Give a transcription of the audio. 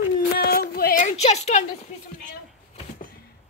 Nowhere, just on this piece of metal.